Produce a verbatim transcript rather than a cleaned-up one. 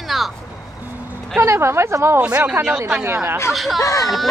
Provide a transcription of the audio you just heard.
臭奶粉，为什么我没有看到你的脸啊？你不。